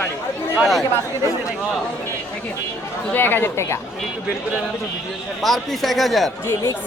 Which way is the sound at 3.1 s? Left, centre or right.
Left.